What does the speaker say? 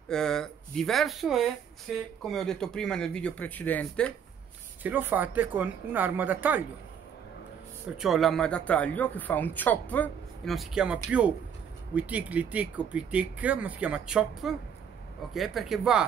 Diverso è se, come ho detto prima nel video precedente, se lo fate con un'arma da taglio. Perciò l'arma da taglio che fa un chop e non si chiama più Witik, Litik o Pitik, ma si chiama chop, ok? Perché va